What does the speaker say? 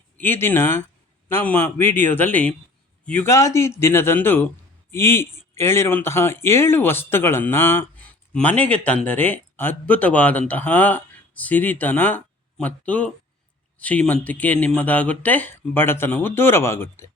ಈ ದಿನ ನಮ್ಮ ವಿಡಿಯೋದಲ್ಲಿ ಯುಗಾದಿ ದಿನದಂದು ಈ ಹೇಳಿರುವಂತಹ 7 ವಸ್ತುಗಳನ್ನು ಮನೆಗೆ ತಂದರೆ ಅದ್ಭುತವಾದಂತಹ ಸಿರಿತನ ಮತ್ತು ಶ್ರೀಮಂತಿಕೆ ನಿಮ್ಮದಾಗುತ್ತೆ, ಬಡತನವು ದೂರವಾಗುತ್ತೆ.